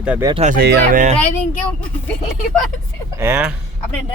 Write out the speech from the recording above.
ત્યાં બેઠા છે અમે. ડ્રાઇવિંગ કેવું પહેલી વાર છે. હે? આપણે.